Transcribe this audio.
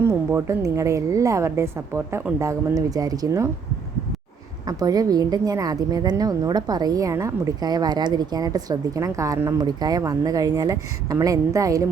മുമ്പോട്ടും നിങ്ങളുടെ എല്ലാവരുടെയും സപ്പോർട്ട് ഉണ്ടാകുമെന്ന് വിചാരിക്കുന്നു. അപ്പോൾ വീണ്ടും ഞാൻ ആദ്യമേ തന്നെ ഒന്നുകൂടെ പറയുകയാണ്, മുടിക്കായ വരാതിരിക്കാനായിട്ട് ശ്രദ്ധിക്കണം. കാരണം മുടിക്കായ വന്നു കഴിഞ്ഞാൽ നമ്മളെന്തായാലും.